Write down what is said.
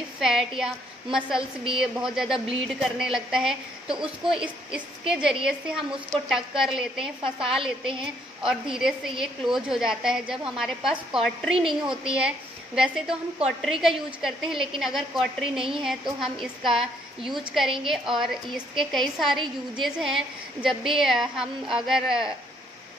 Fat या muscles भी बहुत ज़्यादा ब्लीड करने लगता है, तो उसको इसके ज़रिए से हम उसको टक कर लेते हैं, फंसा लेते हैं और धीरे से ये क्लोज हो जाता है। जब हमारे पास कॉटरी नहीं होती है, वैसे तो हम कॉटरी का यूज करते हैं, लेकिन अगर कॉटरी नहीं है तो हम इसका यूज करेंगे। और इसके कई सारे यूजेस हैं। जब भी हम अगर